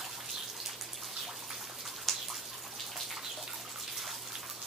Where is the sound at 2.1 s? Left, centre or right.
Centre.